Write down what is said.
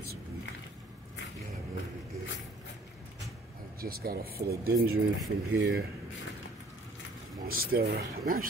This week. Yeah, everything. I've just got a philodendron from here. Monstera. I'm actually